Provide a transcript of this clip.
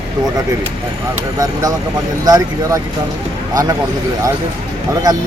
തുവക്കാട്ടേരി വരണ്ടെന്നൊക്കെ പറഞ്ഞ് എല്ലാവരും ക്ലിയർ ആക്കിയിട്ടാണ് ആന കുറഞ്ഞിട്ടുള്ളത്. അവരൊക്കെ.